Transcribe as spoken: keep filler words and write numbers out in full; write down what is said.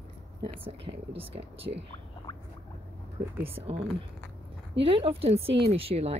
That's okay, we're just going to put this on. You don't often see an issue like